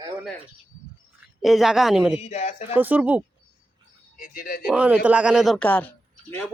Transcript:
এই জায়গা আনি মানে কচুর বুক ও তো লাগানো দরকার।